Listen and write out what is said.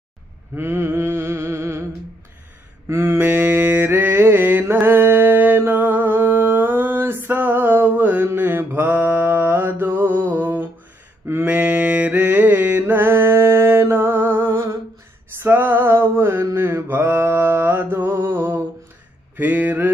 मेरे नैना सावन भादो, मेरे नैना सावन भादो, फिर।